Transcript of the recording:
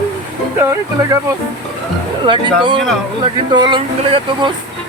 Dami talaga, boss. Laki Dami niya na, oh. Laki tulong talaga to, boss.